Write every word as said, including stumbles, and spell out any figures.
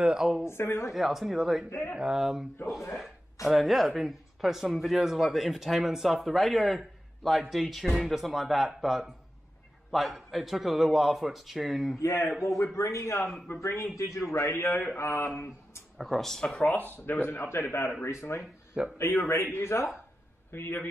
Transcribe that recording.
I'll Send me the link. Yeah, I'll send you the link. Yeah. Um, Cool, man. And then yeah, I've been posting some videos of like the infotainment and stuff. The radio like detuned or something like that, but like it took a little while for it to tune. Yeah, well, we're bringing um we're bringing digital radio um across. Across. There was yep. an update about it recently. Yep. Are you a Reddit user? Have you, have you